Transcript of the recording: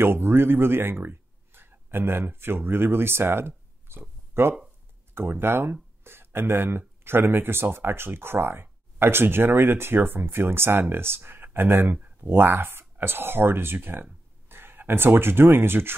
Feel really, really angry, and then feel really, really sad. So go up, going down, and then try to make yourself actually cry. Actually generate a tear from feeling sadness, and then laugh as hard as you can. And so what you're doing is you're